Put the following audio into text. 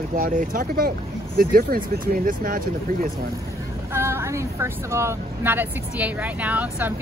Glaude. Talk about the difference between this match and the previous one. I mean, first of all, I'm not at 68 right now, so I'm